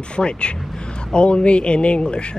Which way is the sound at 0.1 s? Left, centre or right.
Left.